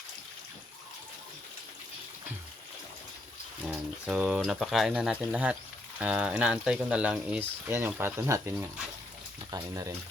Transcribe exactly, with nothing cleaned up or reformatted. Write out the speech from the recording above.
Yan. So napakain na natin lahat. Uh, inaantay ko na lang is, yan yung pato natin nga. Nakain na rin.